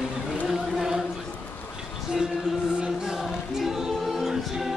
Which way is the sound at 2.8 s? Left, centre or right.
Centre.